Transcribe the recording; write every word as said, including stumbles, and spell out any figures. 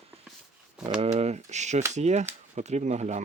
Е, щось є, потрібно глянути.